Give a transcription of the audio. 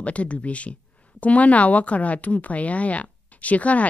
Ta dube shi. Kuma nawa karatun fa, yaya? Shekara.